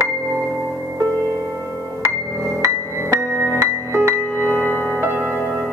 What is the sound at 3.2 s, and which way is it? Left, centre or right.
Music, left.